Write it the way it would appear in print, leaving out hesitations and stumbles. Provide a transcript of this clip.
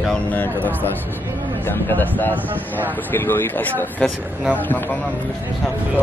Κάνουν καταστάσεις. Κάνουν καταστάσεις, όπως και λίγο ύφος. Κάτσε, να πάμε να μιλήσουμε σε ένα φίλο.